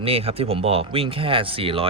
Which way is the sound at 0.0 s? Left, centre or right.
Centre.